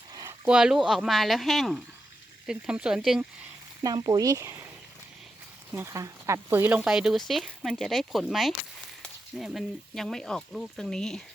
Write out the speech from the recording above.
กลัวลูกออกมาแล้วแห้ง จึงทำสวนจึง นำปุ๋ย นะคะอัดปุ๋ยลงไปดูซิมันจะได้ผลไหม เนี่ยมันยังไม่ออกลูกตรงนี้